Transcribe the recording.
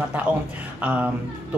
Taong